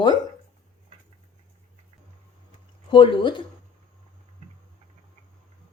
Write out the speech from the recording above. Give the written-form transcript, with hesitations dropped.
হলুদ।